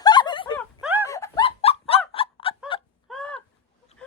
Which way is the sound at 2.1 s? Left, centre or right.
Centre.